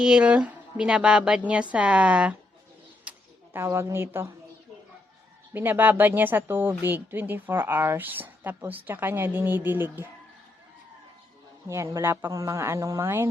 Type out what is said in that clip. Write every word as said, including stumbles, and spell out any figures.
Binababad niya sa tawag nito. Binababad niya sa tubig twenty-four hours. Tapos tsaka niya dinidilig. Yan, wala pang mga anong mga yan.